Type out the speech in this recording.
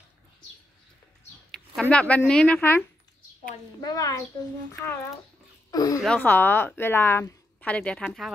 สำหรับวันนี้นะคะ บ๊ายบายกินข้าวแล้ว เราขอเวลาพาเด็กๆทานข้าว